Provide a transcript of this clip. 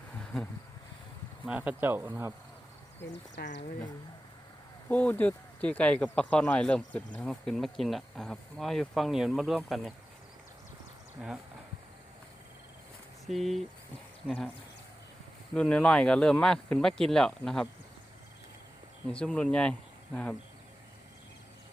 หมาเข้าเจ้านะครับ เห็นปลาไว้เลย ผู้อยู่ที่ไกลกับปลาข้อน้อยเริ่มขึ้นนะมาขึ้นมากินละนะครับอ๋ออยู่ฝั่งนี้มันมาร่วมกันเนี่ย นะฮะ ซี นะฮะ รุ่นน้อยๆก็เริ่มมากขึ้นมากินแล้วนะครับ นี่ซุ่มรุ่นใหญ่นะครับ